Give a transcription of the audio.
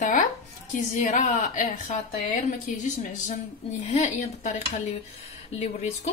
كيجي رائع خطير، ما كيجيش معجن نهائيا بالطريقة اللي وريتكم.